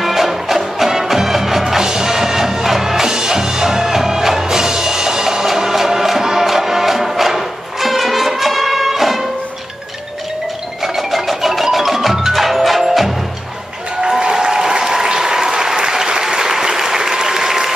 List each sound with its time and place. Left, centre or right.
0.0 s music: centre
1.8 s music: right
10.8 s music: centre
14.0 s applause: right